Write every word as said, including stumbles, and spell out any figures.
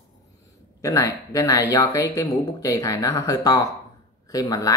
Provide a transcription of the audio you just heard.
Cái này cái này do cái cái mũi bút chì thầy nó hơi to, khi mà lái.